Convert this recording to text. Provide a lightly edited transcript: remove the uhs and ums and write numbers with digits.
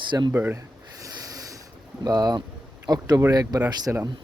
December বা অক্টোবরে একবার আসছিলাম।